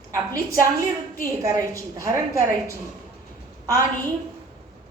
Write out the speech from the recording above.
आपली चांगली वृत्ती हे करायची, धारण करायची आणि.